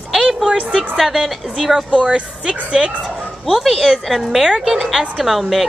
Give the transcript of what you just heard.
A4670466. Wolfie is an American Eskimo mix.